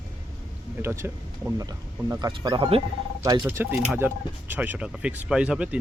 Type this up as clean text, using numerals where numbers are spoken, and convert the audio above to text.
এটা হচ্ছে ওড়নাটা, ওড়না কাজ করা হবে। প্রাইস হচ্ছে 3600 টাকা, ফিক্সড প্রাইস হবে।